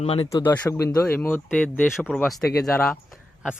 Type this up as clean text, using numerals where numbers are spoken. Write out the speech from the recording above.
সম্মানিত দর্শকবৃন্দ, এই মুহূর্তে দেশ ও প্রবাস থেকে যারা আজকে।